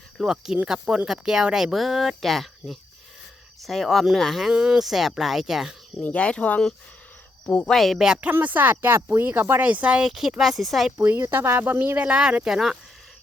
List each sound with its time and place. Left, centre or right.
0.3 s speech: centre
4.5 s speech: centre
4.8 s speech: centre
6.0 s speech: left
7.7 s speech: centre
7.9 s speech: centre
8.3 s speech: right
9.6 s speech: right
10.1 s speech: centre
10.9 s speech: right
11.9 s speech: right
12.5 s speech: centre